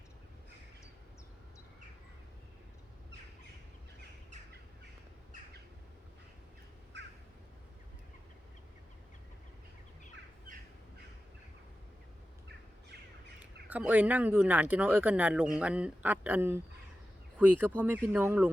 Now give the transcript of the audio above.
คำเอ่ยนั่งอยู่นานจะน้องเอ้ยก็น่าหลงอันอัดอัน คุยกับพ่อแม่พี่น้องหลง